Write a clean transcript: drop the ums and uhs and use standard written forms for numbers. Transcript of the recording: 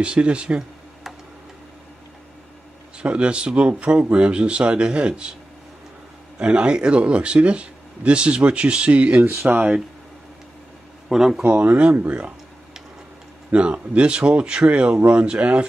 You see this here? So that's the little programs inside the heads. And look, see this? This is what you see inside what I'm calling an embryo. Now, this whole trail runs after.